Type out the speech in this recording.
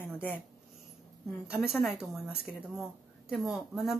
ので、試さないと思いますけれども、でも学